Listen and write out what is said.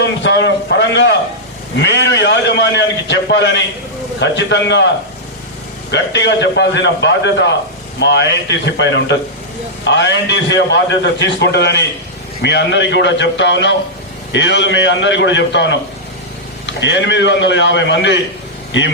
పరంగా మీరు యాజమాన్యానికి చెప్పాలని ఖచ్చితంగా గట్టిగా చెప్పాల్సిన బాధ్యత మా ఐఎన్టీయూసీ పైన ఉంటుంది. ఆ ఐఎన్టీయూసీ బాధ్యత తీసుకుంటుందని మీ అందరికీ కూడా చెప్తా ఉన్నాం. ఈరోజు మీ అందరికీ కూడా చెప్తా ఉన్నాం, 850 మంది ఈ.